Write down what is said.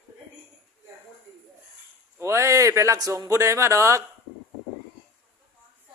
โอ้ย ไปลักส่งผู้ใดมาดอก